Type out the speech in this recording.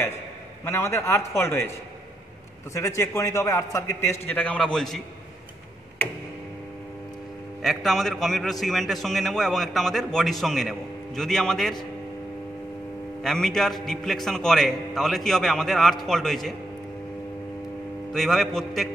গেছে, মানে আমাদের আর্থ ফল্ট হয়েছে। তো সেটা চেক করে নিতে হবে, আর্থ সার্কিট টেস্ট যেটাকে আমরা বলছি। একটা আমাদের কমিউটেটর সেগমেন্টের সঙ্গে নেব এবং একটা আমাদের বডির সঙ্গে নেব। যদি আমাদের অ্যামিটার ডিফ্লেকশন করে তাহলে কি হবে, আমাদের আর্থ ফল্ট হয়েছে। তো এইভাবে প্রত্যেক।